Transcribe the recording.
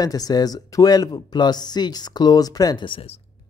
Parenthesis 12 plus 6 close parenthesis.